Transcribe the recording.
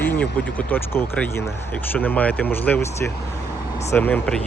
В будь-яку точку України, якщо не маєте можливості самим приїхати.